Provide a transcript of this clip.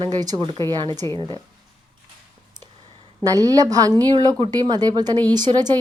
കഴിച്ചു കൊടുക്കുകയാണ് ചെയ്യുന്നത്. നല്ല ഭംഗിയുള്ള കുട്ടിയും അതേപോലെ തന്നെ ഈശ്വര.